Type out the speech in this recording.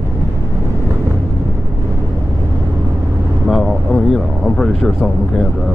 Not all, I mean, you know, I'm pretty sure some of them can drive.